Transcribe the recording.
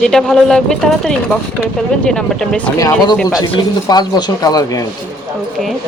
যেটা ভালো লাগবে তাড়াতাড়ি ইনবক্স করে ফেলবেন, যে নাম্বারটা আমরা স্ক্রিনে আমি আবারও বলছি, এগুলো কিন্তু 5 বছর কালার গ্যারান্টি। ওকে।